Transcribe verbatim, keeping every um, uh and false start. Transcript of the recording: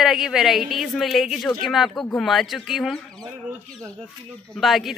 तरह की वैरायटीज मिलेगी जो कि मैं आपको घुमा चुकी हूँ। बाकी।